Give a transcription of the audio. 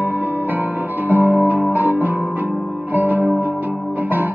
(no speech)